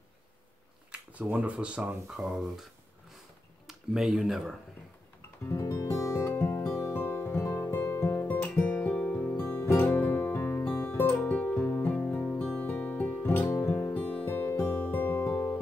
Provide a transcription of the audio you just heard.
It's a wonderful song called May You Never.